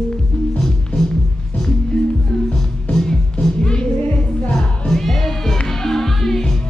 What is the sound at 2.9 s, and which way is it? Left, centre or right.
Music, centre.